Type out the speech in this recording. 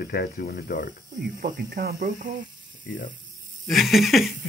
The tattoo in the dark. What are you fucking Tom Brokaw? Yep.